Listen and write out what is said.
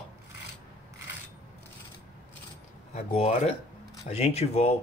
Agora a gente volta.